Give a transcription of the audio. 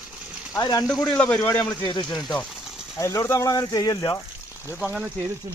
ആ രണ്ടും കൂടിയുള്ള പരിപാടി നമ്മൾ ചെയ്ത് വെച്ചിട്ടുണ്ട് കേട്ടോ. എല്ലായിടത്തും നമ്മളങ്ങനെ ചെയ്യില്ല, ഇതിപ്പോൾ അങ്ങനെ ചെയ്ത് വെച്ചിട്ടുണ്ട്.